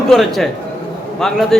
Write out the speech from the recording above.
করেছে। বাংলাদেশ।